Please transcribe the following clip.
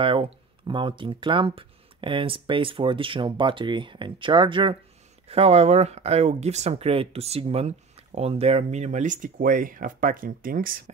Mounting clamp and space for additional battery and charger. However, I will give some credit to Sigmund on their minimalistic way of packing things.